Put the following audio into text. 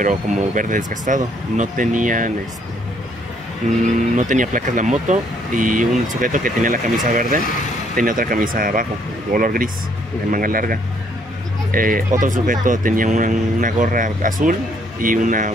Pero como verde desgastado. No tenía placas la moto, y un sujeto que tenía la camisa verde tenía otra camisa abajo, color gris, de manga larga. Otro sujeto tenía una gorra azul y una